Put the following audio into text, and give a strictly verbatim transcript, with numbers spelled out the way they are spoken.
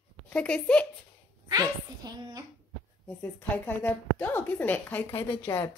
Coco, sit. I'm sitting. This is Coco the dog, isn't it? Coco the gerbil.